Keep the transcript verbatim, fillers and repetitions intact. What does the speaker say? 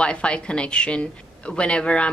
Wi-Fi connection whenever I'm